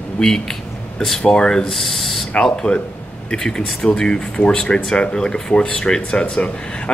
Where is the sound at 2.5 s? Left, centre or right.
Left.